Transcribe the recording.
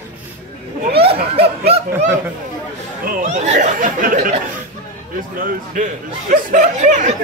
His nose is just.